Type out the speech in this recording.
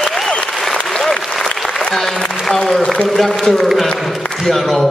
And our conductor and piano.